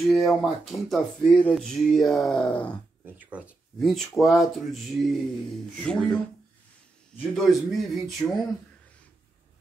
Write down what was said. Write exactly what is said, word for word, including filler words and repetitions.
É uma quinta-feira, dia vinte e quatro. vinte e quatro de junho de dois mil e vinte e um.